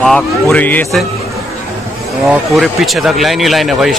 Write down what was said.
आप पूरे ये से और पूरे पीछे तक लाइन ही लाइन है भाई।